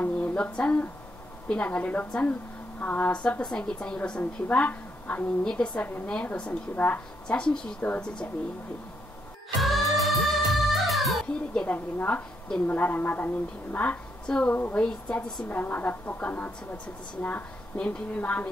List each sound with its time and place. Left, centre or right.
0.0 s a sound: centre
1.5 s a woman's voice: centre
5.4 s a woman's voice: centre
9.6 s music: centre
11.5 s a woman's voice: left
14.5 s a woman's voice: left
14.8 s a woman's voice: centre
15.4 s a woman's voice: left